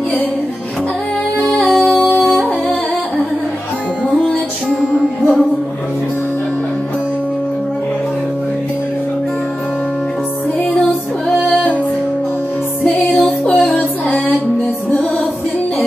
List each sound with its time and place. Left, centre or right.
1.7 s music: centre
12.8 s music: left
13.6 s music: centre